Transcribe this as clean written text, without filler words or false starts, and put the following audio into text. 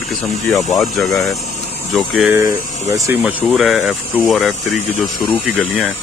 किस्म की आबाद जगह है जो कि वैसे ही मशहूर है। F2 और F3 की जो शुरू की गलियां हैं।